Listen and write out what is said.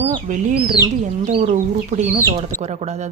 வெளியிலிருந்து எந்த ஒரு உருப்படியுமே தோட்டத்துக்கு வரக்கூடாது.